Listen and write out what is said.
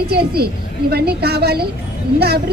దయచేసి ఇవన్నీ కావాలి. ఇంకా అభివృద్ధి.